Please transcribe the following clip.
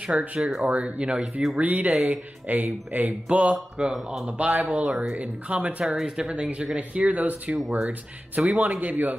Church, or you know, if you read a book on the Bible or in commentaries, different things, you're going to hear those two words. So we want to give you a